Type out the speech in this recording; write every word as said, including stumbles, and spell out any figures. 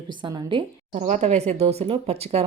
చూపిస్తానండి. తర్వాత వేసే దోశలో పచ్చికారం.